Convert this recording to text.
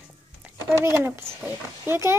Where are we gonna place? You can.